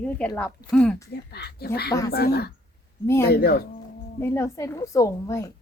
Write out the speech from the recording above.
คือเคล็ดลับ อย่าปาก อย่าปาก อย่าปาก แม่น ได้แล้ว ได้แล้วใส่ถุงส่งไว้